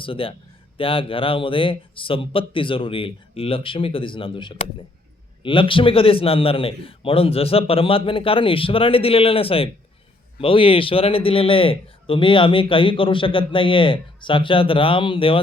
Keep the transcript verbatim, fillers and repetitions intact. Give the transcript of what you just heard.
असू द्या, त्या घरामध्ये संपत्ती जरूर येईल. लक्ष्मी कधीच नांदू शकत नाही, लक्ष्मी कधीच नांदणार नाही. म्हणून जसं परमात्म्याने, कारण ईश्वराने दिलेलं नाही साहेब, भाऊ, हे ईश्वराने दिलेलं आहे. तुम्ही आम्ही काही करू शकत नाही आहे. साक्षात राम देवा.